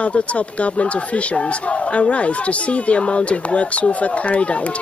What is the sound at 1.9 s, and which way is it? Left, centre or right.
Speech, left.